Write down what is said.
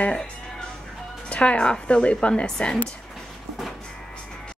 Tie off the loop on this end.